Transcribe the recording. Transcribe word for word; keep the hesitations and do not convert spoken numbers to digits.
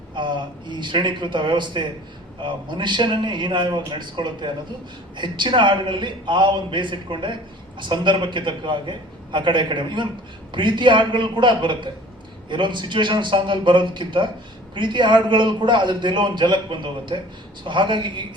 ಆ, ಈ ಶ್ರೇಣೀಕೃತ ವ್ಯವಸ್ಥೆ ಆ, ಮನುಷ್ಯನನ್ನೇ ಹೀನಾಯವಾಗಿ ನಡೆಸ್ಕೊಳ್ಳುತ್ತೆ ಅನ್ನೋದು ಹೆಚ್ಚಿನ ಹಾಡುಗಳಲ್ಲಿ ಆ ಒಂದು ಬೇಸ್ ಇಟ್ಕೊಂಡೆ ಆ ಸಂದರ್ಭಕ್ಕೆ ತಕ್ಕ ಹಾಗೆ ಆ ಕಡೆ ಈ ಕಡೆ. ಈವನ್ ಪ್ರೀತಿಯ ಹಾಡುಗಳು ಕೂಡ ಅದು ಬರುತ್ತೆ. ಎಲ್ಲೊಂದು ಸಿಚುವೇಶನ್ ಸಾಂಗಲ್ಲಿ ಬರೋದಕ್ಕಿಂತ ಪ್ರೀತಿಯ ಹಾಡುಗಳಲ್ಲಿ ಕೂಡ ಅದ್ರದ್ದು ಎಲ್ಲೋ ಒಂದು ಝಲಕ್ ಬಂದು ಹೋಗುತ್ತೆ. ಸೊ ಹಾಗಾಗಿ ಈ-